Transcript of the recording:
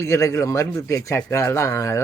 இருக்கிற மருந்து தேய்ச்சாக்கெல்லாம்.